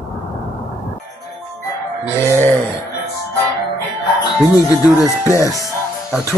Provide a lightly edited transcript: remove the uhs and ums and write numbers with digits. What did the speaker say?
Yeah. We need to do this best of